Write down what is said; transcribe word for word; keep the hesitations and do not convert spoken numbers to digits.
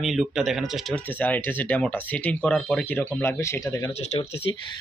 আমি লুকটা দেখানোর চেষ্টা করতেছি। আর এটা হচ্ছে ডেমোটা, সেটিং করার পরে কীরকম লাগবে সেটা দেখানোর চেষ্টা করতেছি।